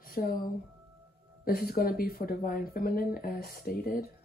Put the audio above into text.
So this is going to be for Divine Feminine as stated.